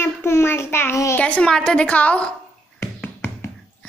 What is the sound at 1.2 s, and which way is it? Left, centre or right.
A woman's voice, centre.